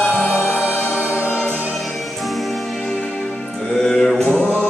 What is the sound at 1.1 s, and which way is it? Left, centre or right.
Music, right.